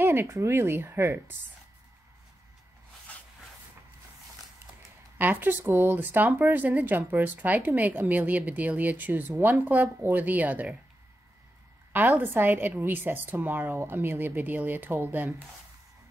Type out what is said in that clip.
And it really hurts. After school, the Stompers and the Jumpers tried to make Amelia Bedelia choose one club or the other. "I'll decide at recess tomorrow," Amelia Bedelia told them.